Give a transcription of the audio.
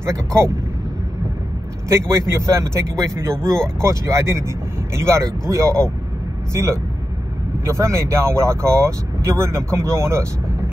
It's like a cult. Take away from your family, take away from your real culture, your identity, and you got to agree. Oh, see, look, your family ain't down with our cause. Get rid of them. Come grow on us.